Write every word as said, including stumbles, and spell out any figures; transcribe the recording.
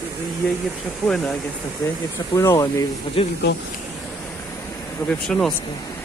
Jej nie przepłynę niestety, nie przepłynąłem jej w zasadzie, tylko robię przenoskę.